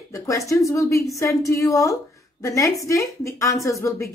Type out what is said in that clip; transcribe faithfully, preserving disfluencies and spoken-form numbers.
The questions will be sent to you all. The next day, the answers will be